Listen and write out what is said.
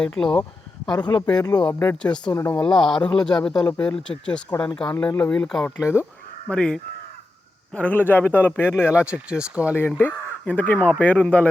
సైట్లో అర్హుల పేర్లు అప్డేట్ చేస్తూ ఉండడం వల్ల అర్హుల జాబితాలో పేర్లు చెక్ చేసుకోవడానికి ఆన్లైన్లో వీలు కావట్లేదు. మరి అర్హుల జాబితాలో పేర్లు ఎలా చెక్ చేసుకోవాలి ఏంటి, ఇంతకీ మా పేరు ఉందా?